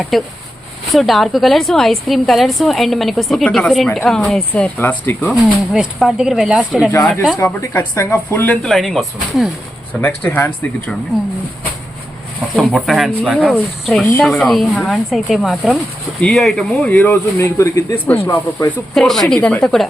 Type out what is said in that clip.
So dark colours, ice cream colours and మనకి వచ్చరికి different sir. Elastic. West part దగ్గర ఎలాస్టెడ్ అనమాట. జార్జెట్స్ కాబట్టి ఖచ్చితంగా full length lining వస్తుంది. So next hands దగ్గర చూడండి, మొత్తం బుట్ట హ్యాండ్స్ లాగా. ట్రెండ్ అసలు ఈ హ్యాండ్స్ అయితే మాత్రం. ఈ ఐటమ్ ఈ రోజు మీకు దొరికింది special offer price. Crushed ఇదంతా కూడా.